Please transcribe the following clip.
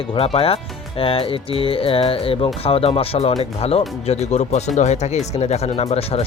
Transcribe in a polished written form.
ঘোড়াপায়া এটি এবং খাওয়া দাওয়া মার্শাল অনেক ভালো। যদি গরু পছন্দ হয়ে থাকে স্ক্রিনে দেখানো নাম্বারে সরাসরি।